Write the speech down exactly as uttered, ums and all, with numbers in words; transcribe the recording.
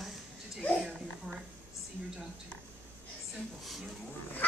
To take care of your heart, see your doctor. Simple. Learn more about.